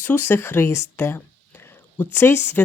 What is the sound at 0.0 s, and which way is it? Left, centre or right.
Speech, left.